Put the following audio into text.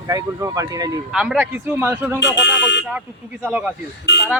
গাড়ি কোন সময় পাল্টি খাইলি। আমরা কিছু মানুষের সঙ্গে কথা কইছি, তারা টুকটুকি চালক আছিল, তারা।